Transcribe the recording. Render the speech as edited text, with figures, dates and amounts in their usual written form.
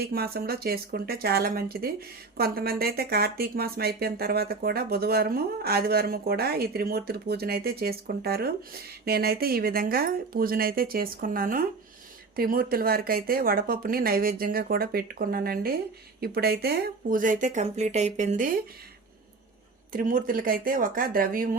మాసంలో చేసుకుంటే చాలా మంచిది. కొంతమంది అయితే కార్తీక మాసం అయిపోయిన తర్వాత కూడా బుధవారము ఆదివారము కూడా ఈ త్రిమూర్తుల పూజనైతే చేసుకుంటారు. నేనైతే ఈ విధంగా పూజనైతే చేసుకున్నాను. త్రిమూర్తుల వారికి అయితే వడపప్పుని నైవేద్యంగా కూడా పెట్టుకున్నానండి. ఇప్పుడైతే పూజ అయితే కంప్లీట్ అయిపోయింది. త్రిమూర్తులకైతే ఒక ద్రవ్యము.